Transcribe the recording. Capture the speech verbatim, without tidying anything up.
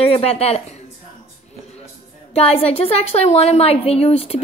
Sorry about that. Guys, I just actually wanted my videos to be